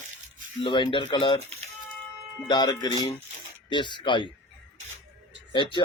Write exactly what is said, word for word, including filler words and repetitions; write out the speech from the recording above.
Lavender colour, dark green تے sky. ایہہ چ۔